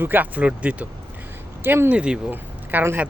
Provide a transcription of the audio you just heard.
Upload দিত। কেমনে দিব? কারণ হ্যাঁ।